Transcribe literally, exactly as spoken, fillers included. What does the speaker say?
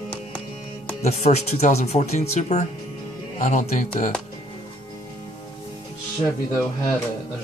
The first two thousand fourteen Super. I don't think the Chevy, though, had it. There's